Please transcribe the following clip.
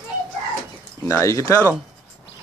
Now you can pedal.